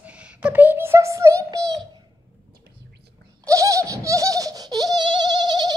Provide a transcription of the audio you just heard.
The baby's so sleepy.